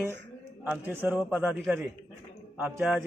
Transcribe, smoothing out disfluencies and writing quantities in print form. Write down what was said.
आमचे सर्व पदाधिकारी आमच्या.